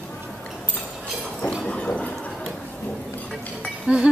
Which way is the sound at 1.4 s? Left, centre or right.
Left.